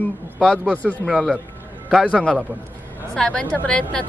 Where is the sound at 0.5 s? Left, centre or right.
Centre.